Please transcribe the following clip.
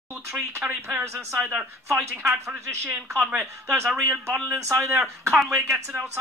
Three Kerry players inside there, fighting hard for it is Shane Conway. There's a real bundle inside there. Conway gets it outside.